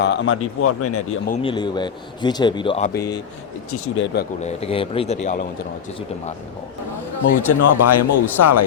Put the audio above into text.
MRT4 ကလွှင့်တဲ့ဒီအမုန်းမြစ်လေးကိုပဲရွေးချယ်ပြီးတော့အားပေးကြည့်ရှုတဲ့အတွက်ကိုလည်းတကယ်ပရိသတ်တွေအားလုံးကိုကျွန်တော်ကျေးဇူးတင်ပါတယ်ဟုတ်မဟုတ်ကျွန်တော်ကဘာရင်မဟုတ်စလိုက်။